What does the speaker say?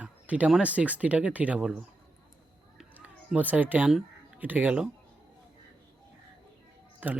Theta মানে সেক থিটাকে theta বলবো। Both side tan কেটে গেল। তাহলে।